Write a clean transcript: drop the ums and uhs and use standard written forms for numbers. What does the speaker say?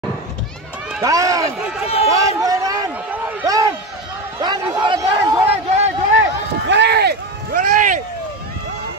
Dan, dan, dan, dan, dan, জোরে জোরে জোরে জোরে জোরে।